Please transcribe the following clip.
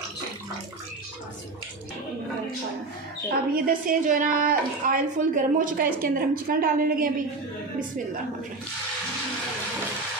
अब ये इधर से जो है ना ऑयल फुल गर्म हो चुका है, इसके अंदर हम चिकन डालने लगे हैं अभी। बिस्मिल्लाह।